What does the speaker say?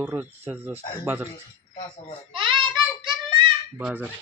रोजचाच असतो बाजारचा बाजार.